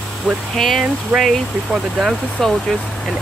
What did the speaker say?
With hands raised before the guns of soldiers and